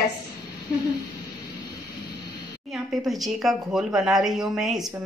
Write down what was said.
यहाँ पे भजिए का घोल बना रही हूँ मैं। इसमें।